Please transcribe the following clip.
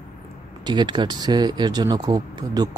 Ticket কাটছে, এর জন্য খুব দুঃখ।